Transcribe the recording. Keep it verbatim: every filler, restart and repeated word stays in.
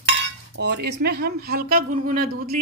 और इसमें हम हल्का गुनगुना दूध।